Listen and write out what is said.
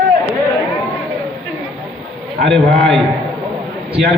আরে ভাই, চেয়ার।